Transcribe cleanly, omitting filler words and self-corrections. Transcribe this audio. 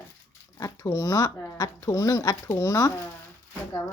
อัดถุงเนาะ จ้ะ อัดถุงหนึ่งอัดถุงเนาะ จ้ะแล้วก็